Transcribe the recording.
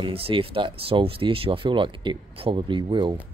And see if that solves the issue. I feel like it probably will.